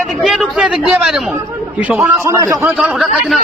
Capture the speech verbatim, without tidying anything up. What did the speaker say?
এদিক দিয়ে ঢুকছে, এদিক দিয়ে বাইরে মো। কি সমস্যা? জল।